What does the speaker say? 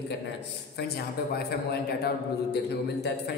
करना है। फ्रेंड्स यहाँ पे wifi, mobile data और ब्लूटूथ देखने को मिलता है।